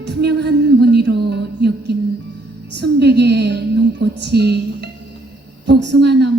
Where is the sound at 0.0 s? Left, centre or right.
Right.